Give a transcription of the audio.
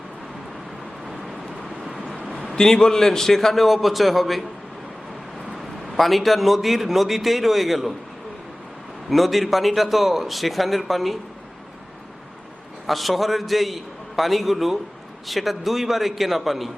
তিনি বললেন সেখানেও অপচয় হবে, পানিটা নদীর নদীতেই রয়ে গেল, নদীর পানিটা তো সেখানের পানি, আর শহরের যেই পানিগুলো সেটা দুইবারে কেনা পানি।